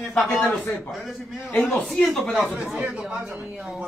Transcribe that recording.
Para que te lo sepas. En 200 pedazos te Dios mío.